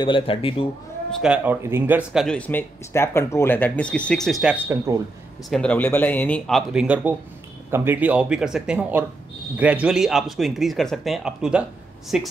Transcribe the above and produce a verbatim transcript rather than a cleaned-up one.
है thirty two उसका। और रिंगर्स का जो इसमें स्टेप कंट्रोल है, that means कि six steps control इसके अंदर अवेलेबल है, यानी आप रिंगर को कम्प्लीटली ऑफ भी कर सकते हैं और ग्रेजुअली आप उसको इंक्रीज कर सकते हैं up to the six.